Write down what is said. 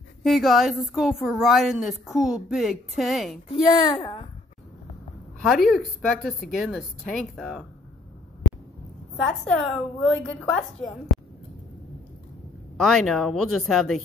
Hey guys, let's go for a ride in this cool big tank. Yeah. How do you expect us to get in this tank, though? That's a really good question. I know, we'll just have the